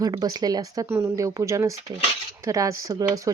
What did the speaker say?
घट बसलेले असतात म्हणून देवपूजा नसते. तर आज सगळं स्वच्छ.